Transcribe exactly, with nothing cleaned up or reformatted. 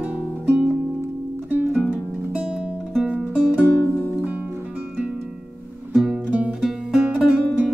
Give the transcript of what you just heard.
(no speech)